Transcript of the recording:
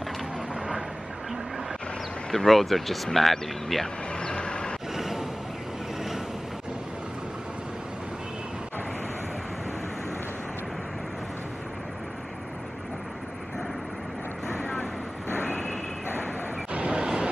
The roads are just mad in India.